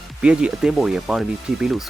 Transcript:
PSG အသင်းဖော်ရဲ့ပါရမီဖြည့်ပေးလို့